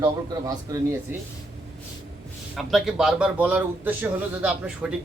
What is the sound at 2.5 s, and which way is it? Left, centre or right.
A man's voice, centre.